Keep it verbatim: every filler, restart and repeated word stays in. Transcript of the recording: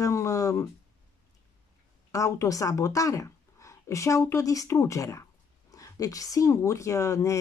Autosabotarea și autodistrugerea. Deci singuri ne